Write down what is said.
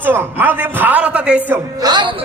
మనది భారతదేశం.